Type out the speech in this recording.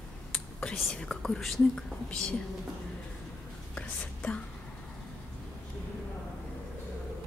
Красивый какой рушник вообще. Красота.